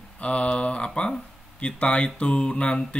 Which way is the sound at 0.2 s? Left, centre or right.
Left.